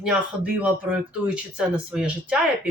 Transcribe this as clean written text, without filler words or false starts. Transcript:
Дня ходила, проєктуючи це на своє життя. Я